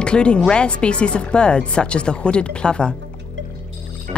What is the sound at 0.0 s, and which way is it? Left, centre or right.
Speech, left.